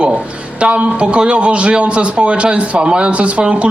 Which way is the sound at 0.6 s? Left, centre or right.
Right.